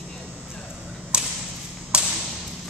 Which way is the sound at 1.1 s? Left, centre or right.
Right.